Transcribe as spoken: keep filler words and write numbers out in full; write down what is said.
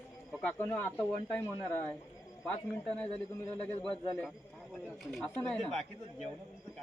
अहो, काकांनो, आता one time होणार आहे. पाच मिनिटं नाही झाली, तुम्ही लगेच बस झाले, असं नाही ना. बाकीचं जेवण.